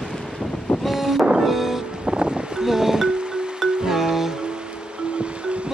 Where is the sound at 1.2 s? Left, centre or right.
Right.